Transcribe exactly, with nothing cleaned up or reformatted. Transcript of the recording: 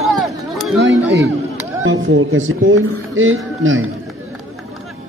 Nine eight. Four kasi point eight nine.